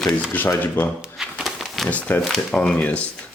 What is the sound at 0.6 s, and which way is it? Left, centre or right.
Speech, left.